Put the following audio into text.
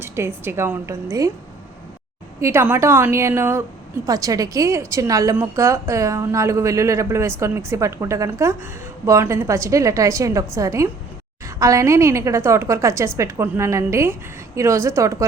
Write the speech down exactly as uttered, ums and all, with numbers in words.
టేస్టీగా ఉంటుంది. ఈ టమాటా ఆనియన్ పచ్చడికి చిన్న అల్లం ముక్క, నాలుగు వెల్లుల్లి రెబ్బలు వేసుకొని మిక్సీ పట్టుకుంటే కనుక బాగుంటుంది పచ్చడి. ఇలా ట్రై చేయండి ఒకసారి. అలానే నేను ఇక్కడ తోటకూర కట్ చేసి పెట్టుకుంటున్నానండి. ఈరోజు తోటకూర.